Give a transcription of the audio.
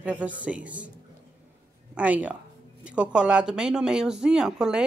Pra vocês. Aí, ó. Ficou colado bem no meiozinho, ó. Colei.